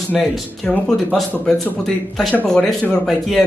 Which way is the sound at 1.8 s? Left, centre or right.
Centre.